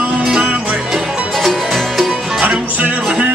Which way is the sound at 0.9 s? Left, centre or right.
Centre.